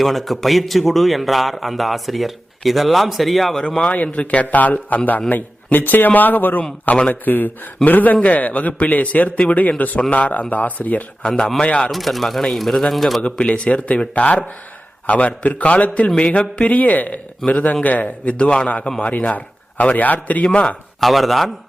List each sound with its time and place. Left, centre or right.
0.0 s a man's voice: centre
3.7 s mantra: centre
3.9 s a man's voice: left
11.3 s speech: centre
11.6 s a man's voice: left
11.9 s a man's voice: centre
13.4 s a man's voice: left
16.1 s mantra: left
16.7 s a man's voice: left
20.5 s a man's voice: left
21.0 s a man's voice: centre